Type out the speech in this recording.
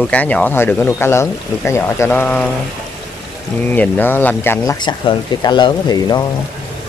Nuôi cá nhỏ thôi, đừng có nuôi cá lớn, nuôi cá nhỏ cho nó nhìn nó lanh chanh lắc sắc hơn, chứ cá lớn thì nó.